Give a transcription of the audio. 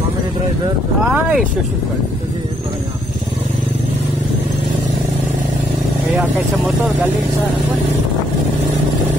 Family driver. Ay, sus. Kasi parang Kaya kay sa motor, galing sa.